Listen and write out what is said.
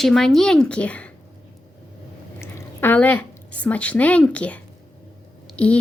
Маленькі, але смачненькі і.